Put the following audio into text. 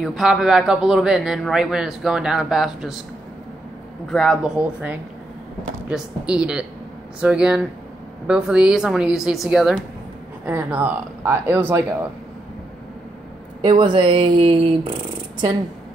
You pop it back up a little bit, and then right when it's going down, a bass will just grab the whole thing, just eat it. So again, both of these, I'm going to use these together, and it was a 10.